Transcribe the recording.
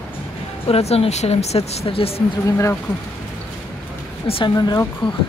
Urodzony w 742 roku. W tym samym roku